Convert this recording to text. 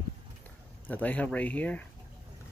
that I have right here.